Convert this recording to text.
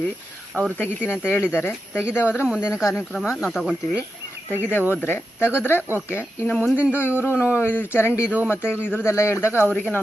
ಅವರು ತೆಗಿತೀನಿ ಅಂತ ಹೇಳಿದ್ದಾರೆ. ತೆಗೆದೇ ಹೋದರೆ ಮುಂದಿನ ಕಾರ್ಯಕ್ರಮ ನಾವು ತಗೊತೀವಿ. ತೆಗೆದೇ ಹೋದರೆ, ತೆಗೆದ್ರೆ ಓಕೆ. ಇನ್ನು ಮುಂದಿಂದು ಇವರು ಚರಂಡಿದು ಮತ್ತು ಇದ್ರದ್ದೆಲ್ಲ ಹೇಳಿದಾಗ ಅವರಿಗೆ ನಾವು.